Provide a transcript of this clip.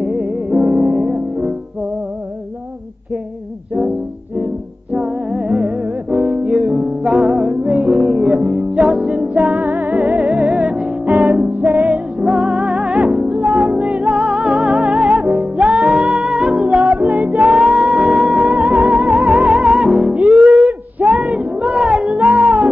For love came just in time. You found me just in time and changed my lonely life. That lovely day, you changed my